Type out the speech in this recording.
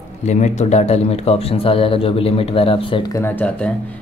Limit, तो data limit का option आ जाएगा, जो भी लिमिट वगैरह आप सेट करना चाहते हैं।